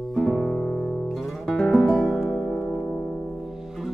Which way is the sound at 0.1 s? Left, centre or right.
Centre.